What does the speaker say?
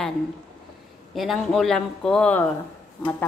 Yan ang ulam ko.